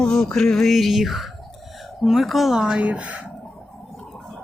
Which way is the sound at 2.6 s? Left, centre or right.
Centre.